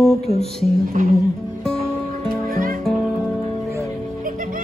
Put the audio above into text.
O que eu sinto.